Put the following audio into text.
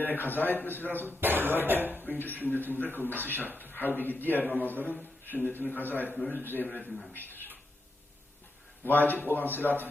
Kaza etmesi lazım. Kılarken önce sünnetini de kılması şarttır. Halbuki diğer namazların sünnetini kaza etmemiz bize emredilmemiştir. Vacip olan salat-ı